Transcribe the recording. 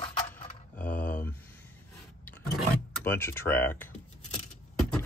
Bunch of track.